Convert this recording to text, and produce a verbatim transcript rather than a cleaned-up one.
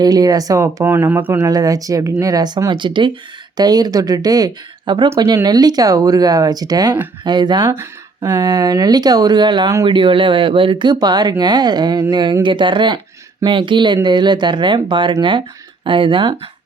Daily ரசம் வைப்போம், நமக்கும் நல்லதாச்சு அப்படின்னு ரசம் வச்சுட்டு தயிர் தொட்டுட்டு அப்புறம் கொஞ்சம் நெல்லிக்காய் ஊறுகாய் வச்சுட்டேன். அதுதான் நெல்லிக்காய் ஊறுகாய் லாங் வீடியோவில் இருக்குது, பாருங்கள். இங்கே தர்றேன், மே கீழே இந்த இதில் தர்றேன், பாருங்கள். அதுதான்.